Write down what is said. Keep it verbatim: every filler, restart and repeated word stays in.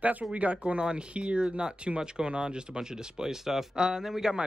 That's what we got going on here. Not too much going on, just a bunch of display stuff. Uh, and then we got my